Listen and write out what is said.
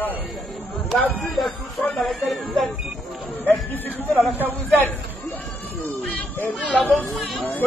Il a vu les souffrances dans lesquelles vous êtes, les difficultés dans lesquelles vous êtes. Et nous l'avons.